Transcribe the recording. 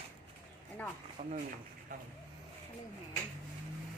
ไอ้เนาะ ข้าวนึ่ง ครับผม ข้าวนึ่งแหม